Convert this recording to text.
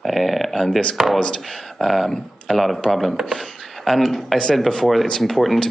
And this caused a lot of problem. And I said before, it's important to